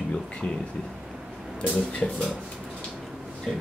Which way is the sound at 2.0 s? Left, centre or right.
Left.